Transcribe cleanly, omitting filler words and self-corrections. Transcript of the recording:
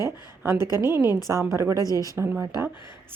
అందుకని నేను సాంబార్ కూడా చేసిన అనమాట.